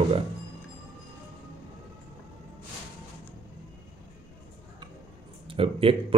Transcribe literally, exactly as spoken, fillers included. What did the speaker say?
होगा। अब एक।